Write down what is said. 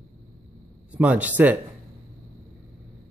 Smudge, sit.